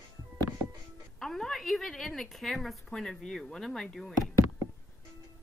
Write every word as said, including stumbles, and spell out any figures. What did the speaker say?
I'm not even in the camera's point of view. What am I doing?